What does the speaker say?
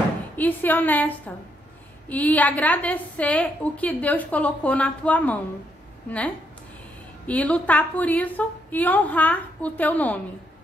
E ser honesta. E agradecer o que Deus colocou na tua mão, né? E lutar por isso e honrar o teu nome.